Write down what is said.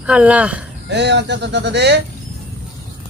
আল্লাহ। এই আমার চাদর দাদা দে।